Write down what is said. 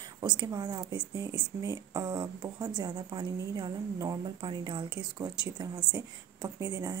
उसके बाद आप इसमें बहुत ज़्यादा पानी नहीं डालना, नॉर्मल पानी डाल के इसको अच्छी तरह से पकने देना है।